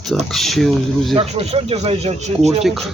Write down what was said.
Так, ще ось, друзі, Так що сьогодні заїжджати, чи кортик. Лучше?